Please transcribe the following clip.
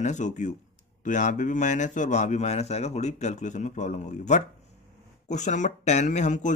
OQ, तो यहाँ पे भी माइनस और वहाँ भी माइनस आएगा, थोड़ी कैलकुलेशन में प्रॉब्लम होगी। But question number 10 में हमको।